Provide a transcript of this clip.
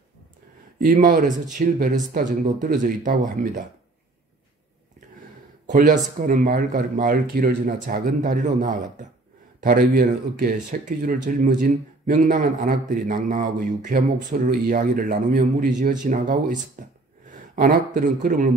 이 마을에서 7베르스타 정도 떨어져 있다고 합니다. 콜야스카는 마을 길을 지나 작은 다리로 나아갔다. 다리 위에는 어깨에 새끼줄을 짊어진 명랑한 안악들이 낭랑하고 유쾌한 목소리로 이야기를 나누며 무리지어 지나가고 있었다. 안악들은 걸음을